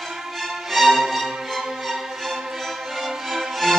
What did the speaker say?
(no speech)